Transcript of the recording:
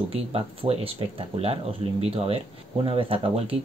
Su kickback fue espectacular, os lo invito a ver. Una vez acabó el kickback,